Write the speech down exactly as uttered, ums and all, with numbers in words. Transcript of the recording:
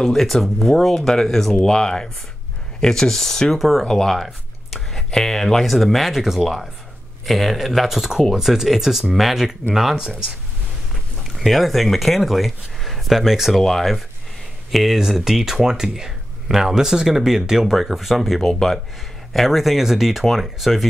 It's a world that is alive. It's just super alive. And like I said, the magic is alive. And that's what's cool. It's, it's, it's this magic nonsense. The other thing mechanically that makes it alive is a D twenty. Now, this is gonna be a deal breaker for some people, but everything is a D twenty. So if you